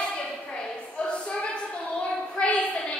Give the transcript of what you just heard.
Give praise. O servants of the Lord, praise the name.